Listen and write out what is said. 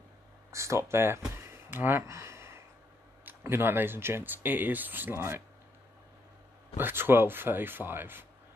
Stop there. Alright. Good night, ladies and gents. It is like 12:35.